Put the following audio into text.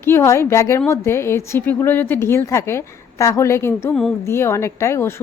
কি হয়, ব্যাগের মধ্যে এই ছিপিগুলো যদি ঢিল থাকে তাহলে কিন্তু মুখ দিয়ে অনেকটাই ওষুধ।